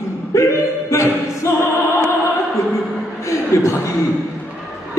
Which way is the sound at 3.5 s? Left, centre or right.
Left.